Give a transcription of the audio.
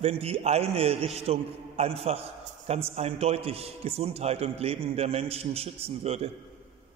Wenn die eine Richtung einfach ganz eindeutig Gesundheit und Leben der Menschen schützen würde.